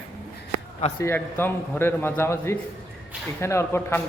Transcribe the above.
আছি একদম ঘরের মাঝামাঝি, এখানে অল্প ঠান্ডা।